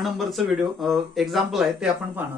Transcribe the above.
नंबरचं video example आहे ते आपण पाहणार.